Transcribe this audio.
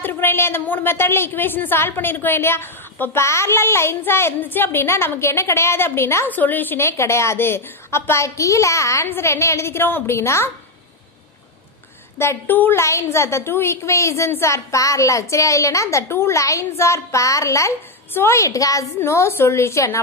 பார்த்துருக்குறோம் இல்லையா? அந்த மூணு மெத்தட்ல ஈக்குவேஷன் சால்வ் பண்ணியிருக்கோம் இல்லையா? இப்போ பேரலல் லைன்ஸா இருந்துச்சு அப்படின்னா நமக்கு என்ன கிடையாது அப்படின்னா சொல்யூஷனே கிடையாது. அப்ப கீழே ஆன்சர் என்ன எழுதிக்கிறோம் அப்படின்னா, the two equations are parallel, சரியா? இல்லைன்னா the two lines are parallel, so it has no solution.